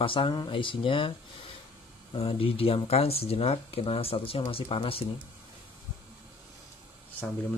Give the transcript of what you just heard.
Pasang IC-nya, didiamkan sejenak karena statusnya masih panas ini. Sambil